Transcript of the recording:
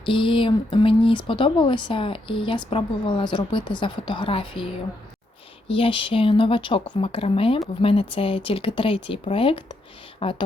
І мені сподобалося, і я спробувала зробити за фотографією. Я ще новачок в макраме, в мене це тільки третій проєкт.